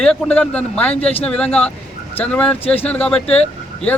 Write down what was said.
లేకుండా దాన్ని మాయం చేసిన విధంగా చంద్రబాబు నాయుడు చేసినాడు. కాబట్టి.